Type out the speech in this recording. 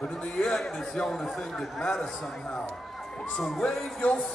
But in the end, it's the only thing that matters somehow. So wave your